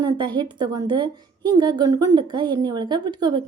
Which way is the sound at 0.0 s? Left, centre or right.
Centre.